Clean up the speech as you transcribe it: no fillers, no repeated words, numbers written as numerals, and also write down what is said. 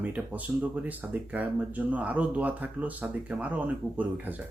আমি এটা পছন্দ করি। সাদিক কায়েমের জন্য আরও দোয়া থাকলো, সাদিক কায়েম আরও অনেক উপরে উঠা যায়।